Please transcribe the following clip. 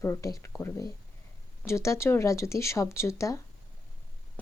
Protect করবে। জুতা চোররা যদি সব জুতা।